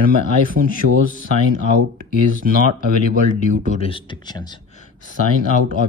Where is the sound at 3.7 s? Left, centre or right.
Centre.